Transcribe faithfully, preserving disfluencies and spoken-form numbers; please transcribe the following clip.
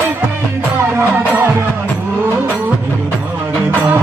Tara താരാരോ.